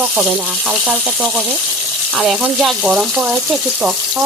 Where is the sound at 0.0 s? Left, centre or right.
Centre.